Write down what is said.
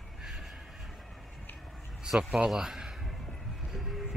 Совпало.